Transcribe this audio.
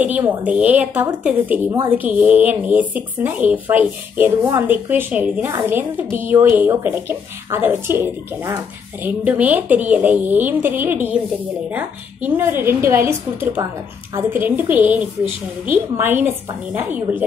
தெரியுமோ, இந்த ஏயை தவிர்த்து எது தெரியுமோ அதுக்கு ஏஎன், ஏ6னா ஏ5 எதுவும் அந்த இக்குவேஷன் எழுதினா அதுலேருந்து DO AO கிடைக்கும். அதை வச்சு எழுதிக்கலாம். ரெண்டுமே தெரியலை, ஏயும் தெரியல டியும் தெரியலைன்னா இன்னொரு ரெண்டு வேல்யூஸ் கொடுத்துருப்பாங்க. அதுக்கு ரெண்டுக்கும் ஏஎன் இக்குவேஷன் எழுதி மைனஸ் பண்ணினா you will.